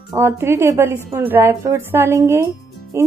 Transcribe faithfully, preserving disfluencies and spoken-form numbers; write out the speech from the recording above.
और three table spoon dry fruits डालेंगे। इन।